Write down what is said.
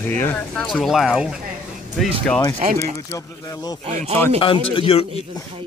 Here to allow these guys to do the job that they're lawfully entitled to do. And you're